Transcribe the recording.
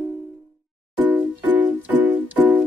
(no speech)